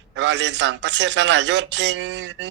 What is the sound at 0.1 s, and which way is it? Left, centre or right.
Speech, right.